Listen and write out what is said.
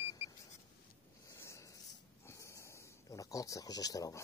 È una cozza, cos'è sta roba?